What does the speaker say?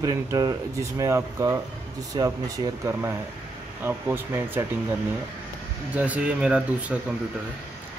Printer जिससे आपने share करना है, आपको उसमें सेटिंग करनी है। जैसे ये मेरा दूसरा कंप्यूटर है।